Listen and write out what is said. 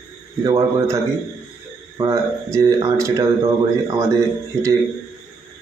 ব্যবহার করে থাকি। আমরা যে আঁট যেটা ব্যবহার করি আমাদের হিটে।